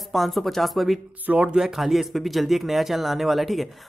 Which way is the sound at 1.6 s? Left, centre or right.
Centre.